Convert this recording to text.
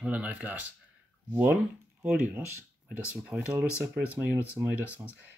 Well, then I've got one whole unit. My decimal point always separates my units and my decimals.